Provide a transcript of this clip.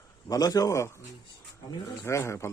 ভালো আছে বাবা? হ্যাঁ হ্যাঁ ভালো।